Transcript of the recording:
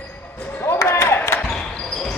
Dobre!